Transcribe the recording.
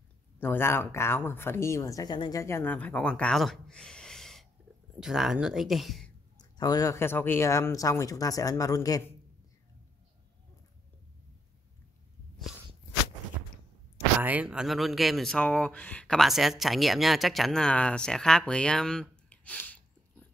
Rồi ra quảng cáo mà free mà chắc chắn là phải có quảng cáo rồi. Chúng ta ấn nút X đi. Sau khi xong thì chúng ta sẽ ấn vào run game. Đấy, ấn vào run game thì sau các bạn sẽ trải nghiệm nha, chắc chắn là sẽ khác với.